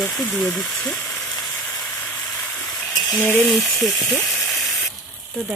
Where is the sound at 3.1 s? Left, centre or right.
Left.